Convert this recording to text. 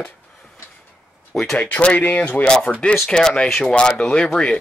We take trade-ins. We offer discount nationwide delivery at